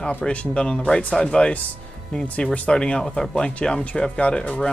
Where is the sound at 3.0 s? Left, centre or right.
Centre; by 4.5 s left.